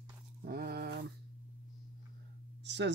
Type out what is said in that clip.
Says